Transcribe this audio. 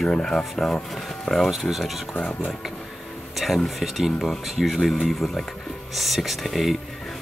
Year and a half now. What I always do is I just grab like 10, 15 books, usually leave with like 6 to 8.